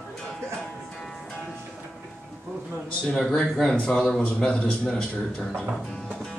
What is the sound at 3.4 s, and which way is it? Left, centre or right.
A man's voice, centre.